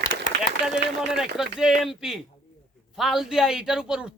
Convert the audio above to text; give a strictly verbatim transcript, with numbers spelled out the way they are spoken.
একটা জিনিস মনে রাখো, যে এমপি ফাল দিয়া এটার উপর।